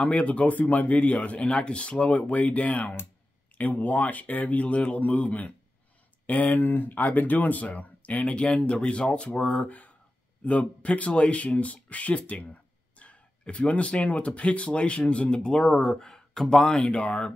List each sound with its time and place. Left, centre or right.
0.0 s speech: left